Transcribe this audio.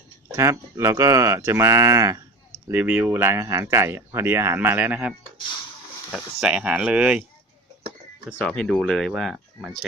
ครับเราก็จะมา รีวิวรางอาหารไก่ พอดีอาหารมาแล้วนะครับ ใส่อาหารเลย ทดสอบให้ดูเลยว่ามันใช้